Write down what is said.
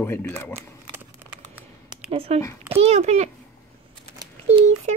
Go ahead and do that one. This one. Can you open it? Please, sir?